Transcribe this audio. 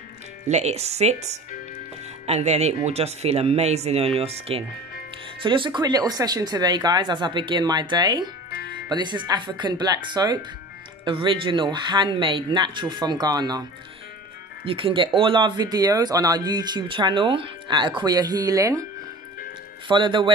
Let it sit, and then it will just feel amazing on your skin. So just a quick little session today, guys, as I begin my day. But this is African black soap, original, handmade, natural from Ghana. You can get all our videos on our YouTube channel at Akua Healing. Follow the